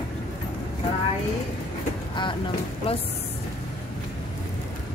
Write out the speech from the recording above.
A6 Plus.